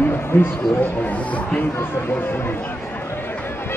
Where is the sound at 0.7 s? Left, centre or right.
Left.